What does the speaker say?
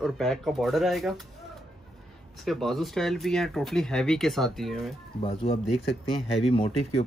और बैक का बॉर्डर आएगा। इसके बाजू स्टाइल भी है, टोटली हैवी के साथ दिए हुए हैं। बाजू आप देख सकते हैं हैवी मोटिव के।